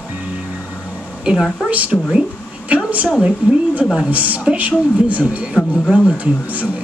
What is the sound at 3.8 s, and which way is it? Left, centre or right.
Speech, centre.